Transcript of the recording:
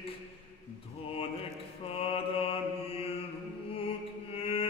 Donec fada mi luce.